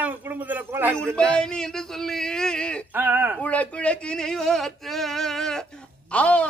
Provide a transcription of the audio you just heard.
குடும்பத்துல கோலாறு உண்பாயினி என்று சொல்லி உழக்குழக்கினை வார்த்த.